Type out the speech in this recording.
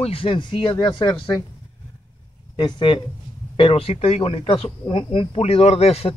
Muy sencilla de hacerse, pero sí te digo, necesitas un pulidor de ese